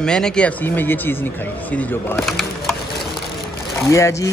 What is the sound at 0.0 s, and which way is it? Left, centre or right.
Speech, centre.